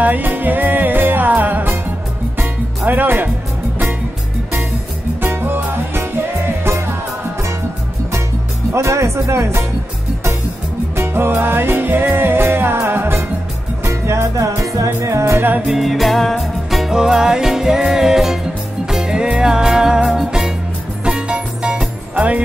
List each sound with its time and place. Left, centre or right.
0.0 s music: right
5.2 s music: right
8.7 s music: right
11.0 s music: right
13.8 s music: right
15.6 s music: centre; by 22.4 s right